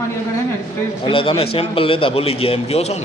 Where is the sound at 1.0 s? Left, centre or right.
Left.